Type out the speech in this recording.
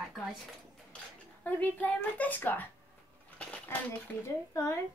Right guys, I'm going to be playing with this guy. And if you don't know,